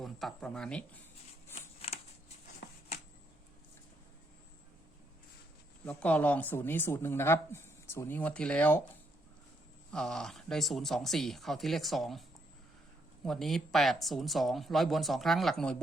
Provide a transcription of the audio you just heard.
นตัดประมาณนี้ แล้วก็ลองสูตรนี้สูตรหนึ่งนะครับ สูตรนี้งวดที่แล้ว ได้024เข้าที่เลข2งวดนี้802ร้อยบน2ครั้งหลักหน่วย